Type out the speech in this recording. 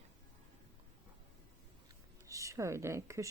Şöyle köşe.